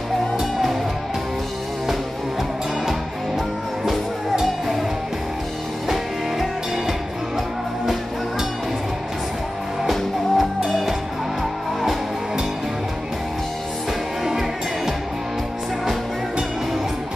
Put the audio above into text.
Everybody wants to thrill. Paying anything to roll the dice. Just one more time. Some will win, some will lose.